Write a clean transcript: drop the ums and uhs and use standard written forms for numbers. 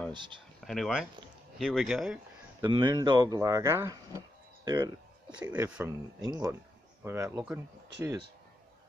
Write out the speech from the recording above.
Anyway, here we go. The Moondog Lager. I think they're from England. Without looking. Cheers.